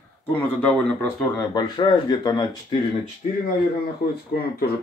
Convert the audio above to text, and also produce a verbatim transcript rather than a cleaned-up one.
Комната довольно просторная, большая, где-то она четыре на четыре, наверное, находится. Комната тоже.